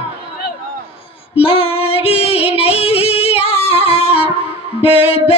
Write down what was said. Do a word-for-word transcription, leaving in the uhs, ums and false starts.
मारी नैया। डूब।